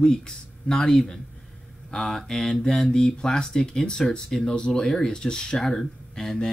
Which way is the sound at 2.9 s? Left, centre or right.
Centre.